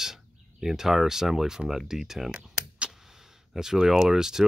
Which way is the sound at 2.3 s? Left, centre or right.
Centre.